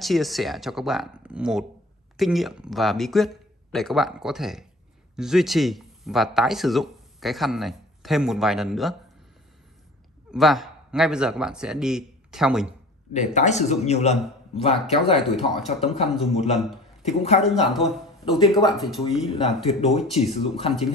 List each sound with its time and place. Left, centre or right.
0.0 s speech: centre
10.3 s a man's voice: centre
13.1 s a man's voice: left
15.3 s speech: centre
17.0 s a man's voice: centre
17.4 s speech: centre
19.3 s speech: centre